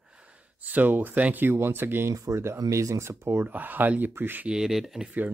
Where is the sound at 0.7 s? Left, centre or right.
Right.